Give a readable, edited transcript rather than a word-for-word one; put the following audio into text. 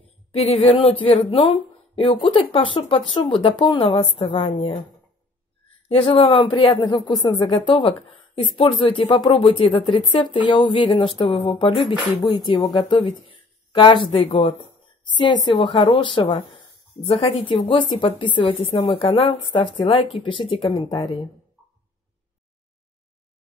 Перевернуть вверх дном и укутать под шубу до полного остывания. Я желаю вам приятных и вкусных заготовок. Используйте, попробуйте этот рецепт, и я уверена, что вы его полюбите и будете его готовить каждый год. Всем всего хорошего. Заходите в гости, подписывайтесь на мой канал, ставьте лайки, пишите комментарии.